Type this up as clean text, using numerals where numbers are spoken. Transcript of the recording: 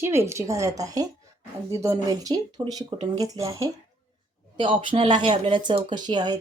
वेलची घालत आहे. अगदी 2 वेलची थोडीशी कुटून घेतली आहे. ते ऑप्शनल आहे, आपल्याला चव कशी आहे.